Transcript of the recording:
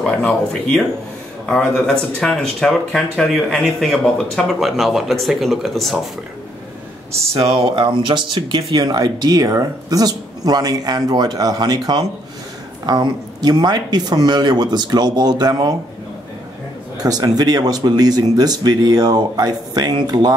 Right now over here. All right, that's a 10-inch tablet. Can't tell you anything about the tablet right now, but let's take a look at the software. So just to give you an idea, this is running Android Honeycomb. You might be familiar with this Glowbal demo, because NVIDIA was releasing this video, I think,